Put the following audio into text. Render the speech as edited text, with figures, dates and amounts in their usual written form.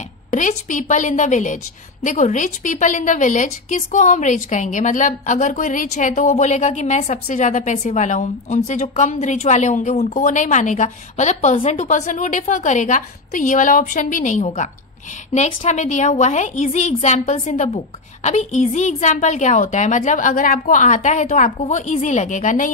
Rich people in the village, देखो rich people in the village किसको हम rich कहेंगे? मतलब अगर कोई रिच है तो वो बोलेगा कि मैं सबसे ज्यादा पैसे वाला हूं, उनसे जो कम रिच वाले होंगे उनको वो नहीं मानेगा, मतलब person to person वो डिफर करेगा, तो ये वाला ऑप्शन भी नहीं होगा। नेक्स्ट हमें दिया हुआ है easy examples in the book. अभी इजी एग्जाम्पल क्या होता है? मतलब अगर आपको आता है तो आपको वो इजी लगेगा, नहीं।